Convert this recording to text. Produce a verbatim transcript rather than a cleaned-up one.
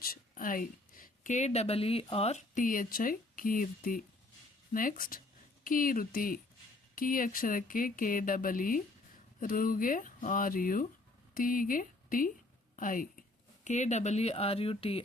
I K double E R T H I Keerthi. Next Keeruthi. Key ಅಕ್ಷರಕ್ಕೆ K double E, ರುಗೆ are you, ತಿಗೆ T I, K double E R U T.